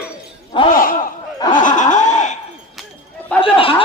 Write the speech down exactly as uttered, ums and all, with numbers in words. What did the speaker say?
ఆ. పదహారు.